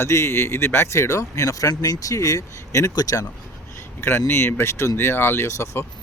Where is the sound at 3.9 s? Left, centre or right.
Left.